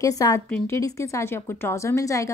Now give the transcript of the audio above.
के साथ प्रिंटेड। इसके साथ ही आपको ट्राउजर मिल जाएगा।